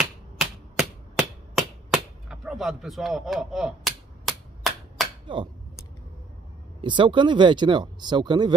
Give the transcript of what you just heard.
Aprovado, pessoal, ó, ó. Ó. Esse é o canivete, né, ó? Esse é o canivete.